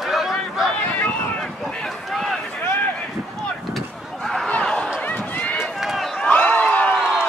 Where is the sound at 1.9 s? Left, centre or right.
Centre.